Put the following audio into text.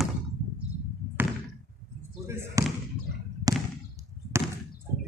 Let's do this.